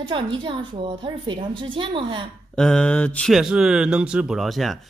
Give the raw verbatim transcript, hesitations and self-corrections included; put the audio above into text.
那照你这样说，它是非常值钱吗？还？呃，确实能值不少钱。